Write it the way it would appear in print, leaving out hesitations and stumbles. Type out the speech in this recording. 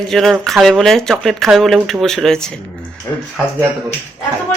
একজন খাবে বলে, চকলেট খাবে বলে উঠে বসে রয়েছে। সাজবে এত করে।